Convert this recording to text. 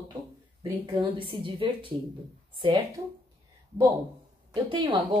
Brincando e se divertindo, certo? Bom, eu tenho agora.